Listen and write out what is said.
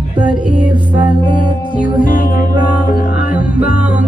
But if I let you hang around, I'm bound.